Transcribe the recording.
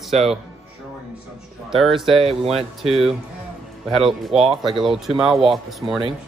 So Thursday we had a walk, like a little 2-mile walk this morning.